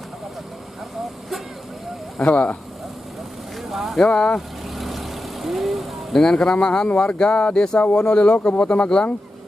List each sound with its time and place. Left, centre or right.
2.1 s speech: left
3.6 s a sound: centre
4.1 s speech: left
4.7 s vehicle: centre
6.1 s speech: centre